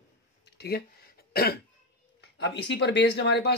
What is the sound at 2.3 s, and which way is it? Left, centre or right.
Speech, left.